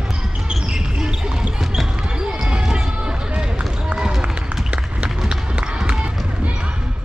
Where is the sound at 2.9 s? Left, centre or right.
Right.